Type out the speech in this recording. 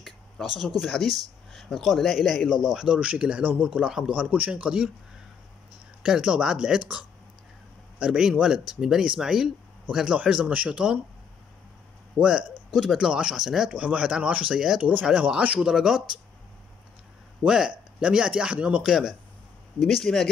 الرسول صلى الله عليه وسلم يقول في الحديث: من قال لا إله إلا الله وحده لا شريك له، له الملك وله الحمد وهو على كل شيء قدير، كانت له بعدل عتق 40 ولد من بني إسماعيل، وكانت له حرزا من الشيطان، وكتبت له 10 حسنات، ومحت عنه 10 سيئات، ورفع له 10 درجات، ولم يأتي أحد يوم القيامة بمثل ما.